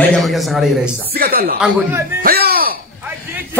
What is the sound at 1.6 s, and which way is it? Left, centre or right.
Speech, centre.